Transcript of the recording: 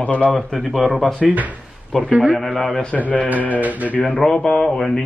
Doblado este tipo de ropa así, porque Marianela a veces le piden ropa o el niño.